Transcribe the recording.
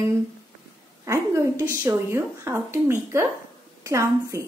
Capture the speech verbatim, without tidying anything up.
I'm going to show you how to make a clown face.